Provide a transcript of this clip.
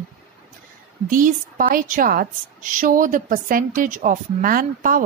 These pie charts show the percentage of manpower.